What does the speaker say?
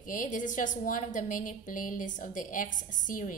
Okay, this is just one of the many playlists of the X series.